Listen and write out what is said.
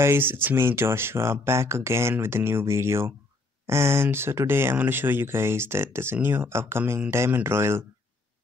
Guys, it's me Joshua back again with a new video. And so today I'm going to show you guys that there's a new upcoming Diamond Royale.